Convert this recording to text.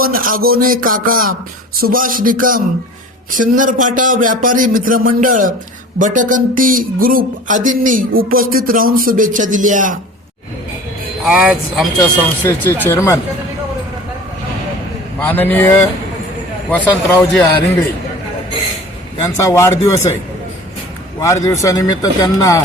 आगोने काका, सुभाष निकम, सिन्नर फाटा व्यापारी मित्रमंडळ, भटकंती ग्रुप आदींनी उपस्थित राहून शुभेच्छा दिल्या. आज आमच्या संस्थेचे चेअरमन माननीय वसंतरावजी हरिंगळे यांचा वाढदिवस आहे. वाढदिवसानिमित्त त्यांना.